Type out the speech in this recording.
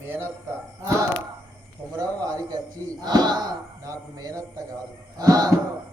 మేనత్త కుమరం వారికి వచ్చి నాకు మేనత్త కాదు.